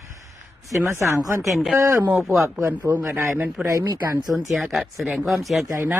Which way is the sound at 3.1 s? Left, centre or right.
Right.